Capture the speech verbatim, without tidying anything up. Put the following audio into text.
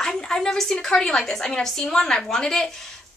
I've, I've never seen a cardigan like this. I mean, I've seen one and I've wanted it,